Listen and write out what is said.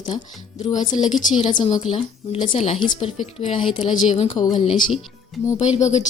होता. ध्रुवाचा लगेच चेहरा चमकला. म्हटलं चला, हीच परफेक्ट वेळ आहे त्याला जेवण खाऊ घालण्याची. मोबाईल बघत.